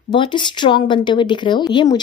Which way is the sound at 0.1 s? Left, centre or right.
Centre.